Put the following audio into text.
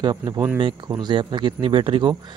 अपने फ़ोन में कौन से ऐप ने कितनी बैटरी को।